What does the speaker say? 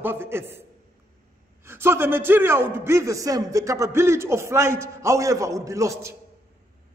Above the earth. So the material would be the same. The capability of flight, however, would be lost.